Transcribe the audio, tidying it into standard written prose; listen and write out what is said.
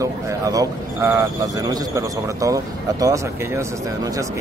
Ad hoc a las denuncias, pero sobre todo a todas aquellas denuncias que